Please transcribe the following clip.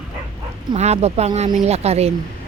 Mahaba pa ang aming lakarin.